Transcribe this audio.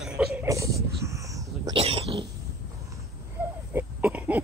Mexican place. It's like.